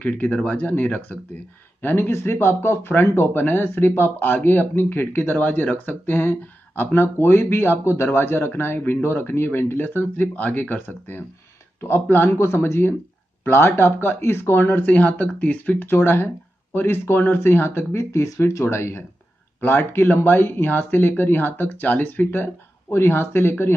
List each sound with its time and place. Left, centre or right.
0.0 s speech: centre